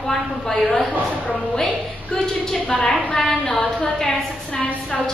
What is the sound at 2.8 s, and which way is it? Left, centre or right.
A woman's voice, centre.